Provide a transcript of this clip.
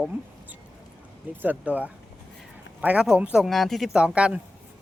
ม ลิฟต์ส่วนตัว ไปครับผมส่งงานที่ 12 กัน